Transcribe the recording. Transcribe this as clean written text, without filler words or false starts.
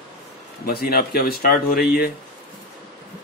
Machine आपकी अब start हो रही है।